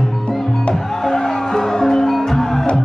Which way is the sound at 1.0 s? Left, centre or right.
Centre.